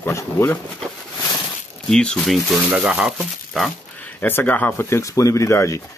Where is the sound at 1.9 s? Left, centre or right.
Centre.